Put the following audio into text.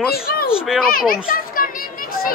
Jongens, sfeer op komst.